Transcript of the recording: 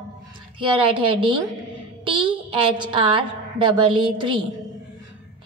Here write heading THREE 3.